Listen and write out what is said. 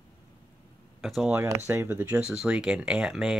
That's all I gotta say for the Justice League and Ant-Man.